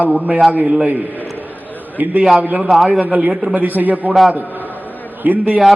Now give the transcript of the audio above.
உண்மையாக இல்லை. இந்தியாவிலிருந்து ஆயுதங்கள் ஏற்றுமதி செய்யக்கூடாது. இந்திய.